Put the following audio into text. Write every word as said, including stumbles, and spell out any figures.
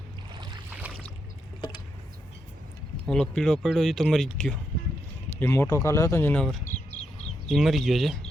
ઓલો પીળો પડ્યો એ તો મરી જ ગયો. એ મોટો કાલે હતો ને એના પર એ મરી ગયો છે.